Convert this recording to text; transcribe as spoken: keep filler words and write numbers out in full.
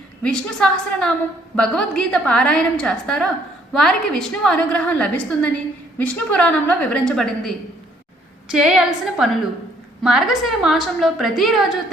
విష్ణు సహస్రనామం, భగవద్గీత పారాయణం చేస్తారో వారికి విష్ణువు అనుగ్రహం లభిస్తుందని విష్ణు పురాణంలో వివరించబడింది. చేయాల్సిన పనులు: మార్గశిర మాసంలో ప్రతిరోజు.